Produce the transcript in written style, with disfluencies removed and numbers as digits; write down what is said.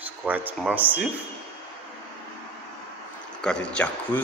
It's quite massive. Look at the jacuzzi.